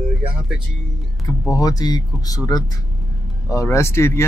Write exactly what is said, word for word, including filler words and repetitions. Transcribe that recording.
यहाँ पे जी एक बहुत ही खूबसूरत रेस्ट एरिया।